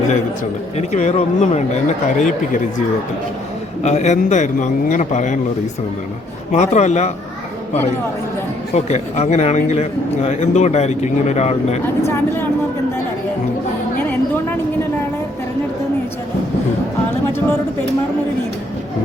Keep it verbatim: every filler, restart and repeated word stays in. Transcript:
ചെയ്തിട്ടുണ്ട്. എനിക്ക് വേറെ ഒന്നും വേണ്ട, എന്നെ കരയിപ്പിക്കരുത് ജീവിതത്തിൽ. ആ, എന്തായിരുന്നു അങ്ങനെ പറയാനുള്ള റീസൺ എന്താണ്? മാത്രമല്ല പറയും. ഓക്കെ, അങ്ങനെയാണെങ്കിൽ എന്തുകൊണ്ടായിരിക്കും ഇങ്ങനെ ഒരാളിനെ? അത് ചാനൽ കാണുന്നവർക്ക് എന്തായാലും അറിയാം. ഇങ്ങനെ എന്തുകൊണ്ടാണ് ഇങ്ങനെ ഒരാളെ തിരഞ്ഞെടുത്തതെന്ന് ചോദിച്ചാൽ, ആള് മറ്റുള്ളവരോട് പെരുമാറുന്ന ഒരു രീതി.